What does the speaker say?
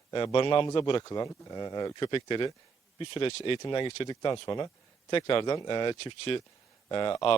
Barınağımıza bırakılan köpekleri bir süreç eğitimden geçirdikten sonra tekrardan çiftçi.